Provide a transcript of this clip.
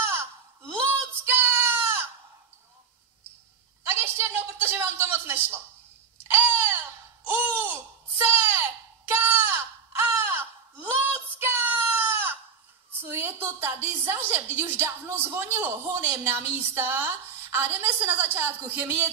Lucka! Tak ještě jednou, protože vám to moc nešlo. L, U, C, K, A, Lucka! Co je to tady za řev? Vždyť už dávno zvonilo. Honem na místa a jdeme se na začátku chemie.